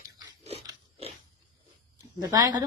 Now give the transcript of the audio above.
บ๊ายบายค่ะ